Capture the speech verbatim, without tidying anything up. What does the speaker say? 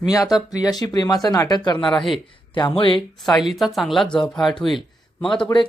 मी आता प्रियाशी प्रेमाचं नाटक करणार आहे, त्यामुळे सायलीचा चांगला जळफळाट होईल. मग आता पुढे.